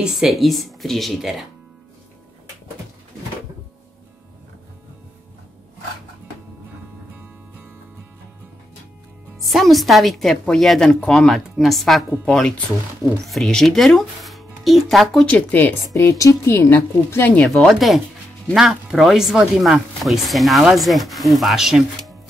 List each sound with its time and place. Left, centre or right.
0.0 s speech: centre
9.5 s speech: centre
15.2 s a woman's voice: centre
15.9 s a woman's voice: left
17.7 s speech: centre